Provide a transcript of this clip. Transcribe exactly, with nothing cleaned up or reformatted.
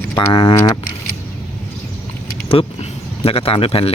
ป๊าบ ปึ๊บ แล้วก็ตามด้วยแผ่น